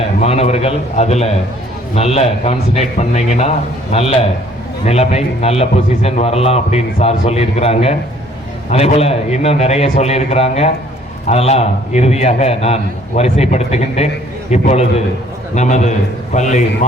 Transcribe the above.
மாணவர்கள் அதில் நல்ல கான்சன்ட்ரேட் பண்ணீங்கன்னா நல்ல நிலைமை, நல்ல பொசிஷன் வரலாம் அப்படின்னு சார் சொல்லியிருக்கிறாங்க. அதே போல் இன்னும் நிறைய சொல்லியிருக்கிறாங்க. அதெல்லாம் இறுதியாக நான் வரிசைப்படுத்துகின்றேன். இப்பொழுது நமது பள்ளி.